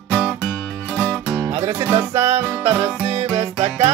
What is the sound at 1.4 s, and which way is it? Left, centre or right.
Music, right.